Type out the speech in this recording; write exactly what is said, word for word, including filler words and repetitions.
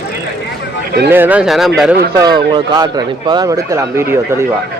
இன்னும் தான் சனம் வரும். இப்போ உங்களுக்கு காட்டுறேன். இப்போ தான் எடுக்கலாம் வீடியோ தெளிவாக.